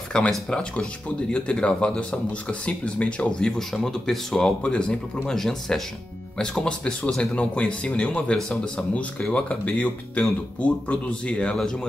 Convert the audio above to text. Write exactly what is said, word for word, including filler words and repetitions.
Ficar mais prático, a gente poderia ter gravado essa música simplesmente ao vivo, chamando o pessoal, por exemplo, para uma jam session. Mas como as pessoas ainda não conheciam nenhuma versão dessa música, eu acabei optando por produzir ela de maneira